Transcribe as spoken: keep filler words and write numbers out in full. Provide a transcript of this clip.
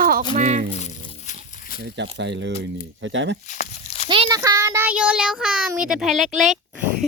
ออกมา นี่จะได้จับใส่เลยนี่เข้าใจไหม นี่นะคะ ได้เยอะแล้วค่ะ มีแต่แผ่นเล็ก